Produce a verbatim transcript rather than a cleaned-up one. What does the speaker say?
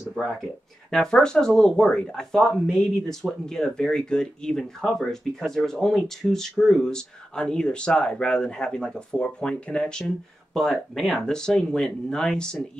The bracket. Now, at first I was a little worried. I thought maybe this wouldn't get a very good even coverage because there was only two screws on either side rather than having like a four-point connection. But man, this thing went nice and